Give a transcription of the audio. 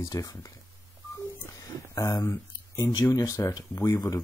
Differently. In Junior Cert, we would have